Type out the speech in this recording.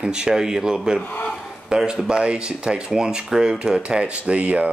Can show you a little bit of, there's the base. It takes one screw to attach the